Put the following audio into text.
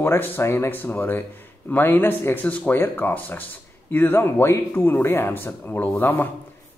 4x sin xன்னு வரும், minus x square cos x. இதுதான் y2னுடைய answer. இவ்வளவுதாம்மா.